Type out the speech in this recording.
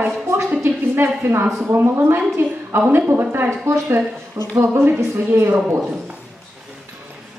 Кошти тільки не в фінансовому елементі, а вони повертають кошти в вигляді своєї роботи.